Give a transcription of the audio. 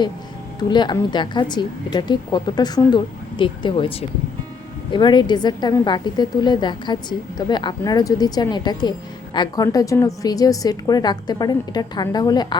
তুলে আমি দেখাচ্ছি এটা ঠিক কতটা সুন্দর দেখতে হয়েছে। এবার এই ডেজার্টটা আমি বাটিতে তুলে দেখাচ্ছি। তবে আপনারা যদি চান এটাকে 1 ঘন্টার জন্য ফ্রিজেও সেট করে রাখতে পারেন। এটা ঠান্ডা হলে।